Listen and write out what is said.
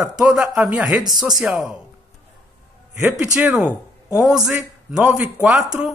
Toda a minha rede social. Repetindo, 11 94.